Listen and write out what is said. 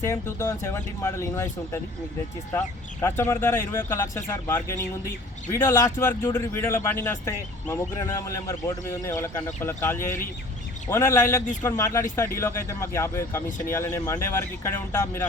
Same 2017 model invoice ఉంటుంది, మీకు తెచ్చిస్తా. Customer ధర 21 లక్షలు సార్, బార్గెనింగ్ ఉంది. వీడియో లాస్ట్ వరకు చూడరు. వీడియోలో బండి నస్తే మా ముగ్గురు అన్నదమ్ముల నెంబర్ బోర్డు మీద ఉంది, ఎవరికన్నా ఒకళ్ళకి కాల్ చేయరి. ఓనర్ లైన్లోకి తీసుకొని మాట్లాడిస్తా. డీలోకి అయితే మాకు 50,000 కమిషన్ ఇవ్వాలి. నేను మండే వరకు ఇక్కడే ఉంటా. మీరు.